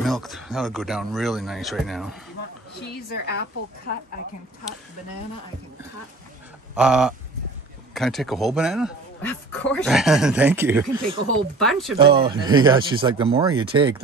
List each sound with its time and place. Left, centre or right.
0.0 s a man's voice: centre
3.1 s a woman's voice: left
6.7 s a man's voice: centre
12.0 s speech: centre